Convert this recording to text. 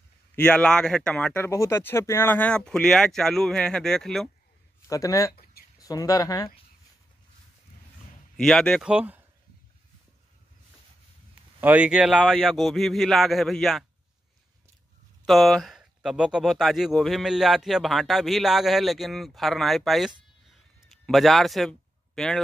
या लाग है टमाटर, बहुत अच्छे पेड़ हैं, अब फुलियाए चालू हुए हैं, देख लो कितने सुंदर हैं। या देखो, और इसके अलावा या गोभी भी लाग है भैया। तो कभो कभो ताजी गोभी मिल जाती है। भांटा भी लाग है लेकिन फर नाई पाइस, बाजार से पेड़।